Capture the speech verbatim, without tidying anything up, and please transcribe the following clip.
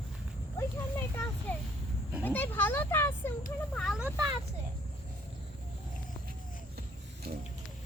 ওই সামনে এটা আছে, ওটাই ভালোটা আছে, ওখানে ভালোটা আছে। হুম।